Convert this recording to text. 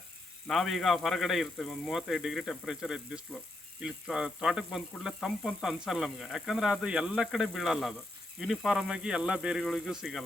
ನಾವೀಗ ಹೊರಗಡೆ ಇರ್ತೀವಿ, ಒಂದು 35 ಡಿಗ್ರಿ ಟೆಂಪ್ರೇಚರ್ ಐತೆ ಬಿಸಿಲು. ಇಲ್ಲಿ ತೋಟಕ್ಕೆ ಬಂದ ಕೂಡಲೇ ತಂಪು ಅಂತ ಅನ್ಸಲ್ಲ ನಮ್ಗೆ. ಯಾಕಂದ್ರೆ ಅದು ಎಲ್ಲ ಕಡೆ ಬೀಳಲ್ಲ, ಅದು ಯೂನಿಫಾರ್ಮ್ ಆಗಿ ಎಲ್ಲ ಬೇರುಗಳಿಗೂ ಸಿಗಲ್ಲ.